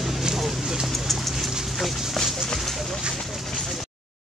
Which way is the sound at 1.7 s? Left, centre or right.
Centre.